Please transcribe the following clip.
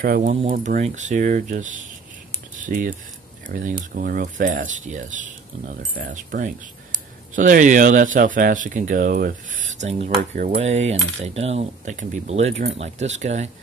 Try one more Brinks here just to see if everything is going real fast. Yes, another fast Brinks. So there you go. That's how fast it can go if things work your way, and if they don't, they can be belligerent like this guy.